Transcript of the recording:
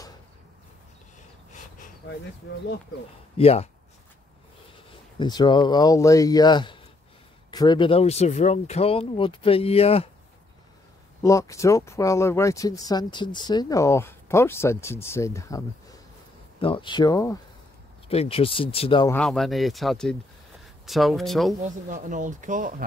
Right, this were a lock-up? Yeah. These are all the criminals of Runcorn would be locked up while awaiting sentencing or post-sentencing. I'm not sure. It's be interesting to know how many it had in total. I mean, wasn't that an old courthouse?